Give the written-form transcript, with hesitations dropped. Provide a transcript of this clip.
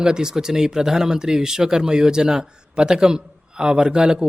తీసుకొచ్చిన ఈ ప్రధానమంత్రి విశ్వకర్మ యోజన పథకం ఆ వర్గాలకు.